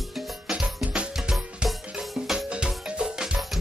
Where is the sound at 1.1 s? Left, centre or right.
Centre.